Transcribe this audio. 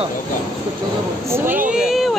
زويون.